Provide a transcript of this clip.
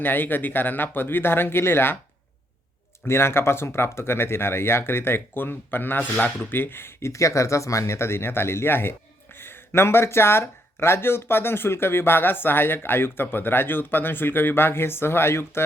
न्यायिक अधिकाऱ्यांना पदवी धारण केलेल्या दिनांकापासून प्राप्त करण्यात येणार आहे. याकरिता 49 लाख रुपये इतक्या खर्चास मान्यता देण्यात आलेली आहे. नंबर 4, राज्य उत्पादन शुल्क विभागात सहाय्यक आयुक्त पद. राज्य उत्पादन शुल्क विभाग हे सह आयुक्त.